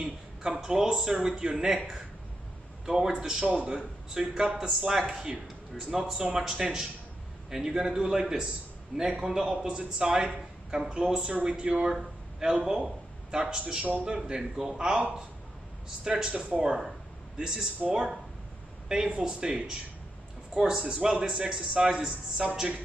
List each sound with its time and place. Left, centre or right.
0.0 s speech: centre
2.8 s speech: centre
3.4 s a man's voice: right
4.2 s speech: centre
5.1 s a man's voice: centre
16.0 s speech: centre
16.3 s a man's voice: right